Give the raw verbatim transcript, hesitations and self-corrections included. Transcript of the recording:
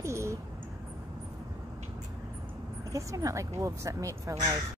I guess they're not like wolves that mate for life.